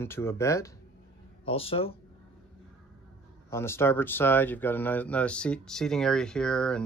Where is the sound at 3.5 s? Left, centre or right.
Centre.